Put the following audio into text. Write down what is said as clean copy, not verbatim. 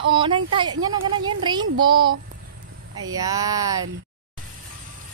Oh, nang tayo, yan ang ganun yung rainbow. Ayan.